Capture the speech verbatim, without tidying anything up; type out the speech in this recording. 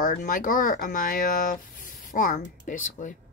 My gar, my uh, farm, basically.